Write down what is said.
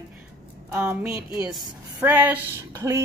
Meat is fresh, clean.